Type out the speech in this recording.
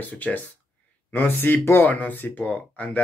È successo. Non si può andare.